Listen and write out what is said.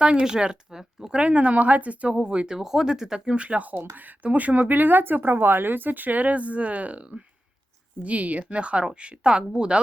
Жертви. Україна намагається з цього вийти, виходити таким шляхом, тому що мобілізація провалюється через дії нехороші. Так, буде.